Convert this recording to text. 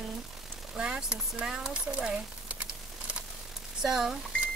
Laughs and smiles away. So,